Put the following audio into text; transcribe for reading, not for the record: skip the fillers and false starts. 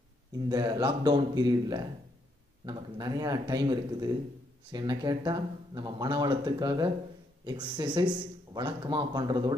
இந்த லாக்டவுன் பீரியடில் நமக்கு நிறையா டைம் இருக்குது. ஸோ என்ன கேட்டால் நம்ம மனவளத்துக்காக எக்ஸசைஸ் வழக்கமாக பண்ணுறதோடு.